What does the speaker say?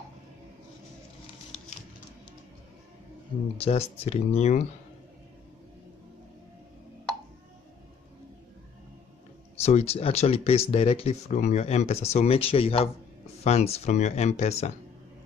Just renew. So it actually pays directly from your M-Pesa. So make sure you have funds from your M-Pesa.